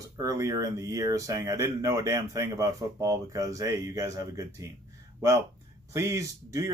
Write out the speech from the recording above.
Earlier in the year saying I didn't know a damn thing about football because, hey, you guys have a good team. Well, please do your